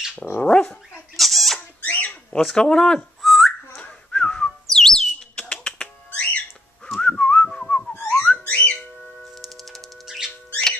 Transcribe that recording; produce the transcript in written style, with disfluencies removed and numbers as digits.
Ruff. What's going on?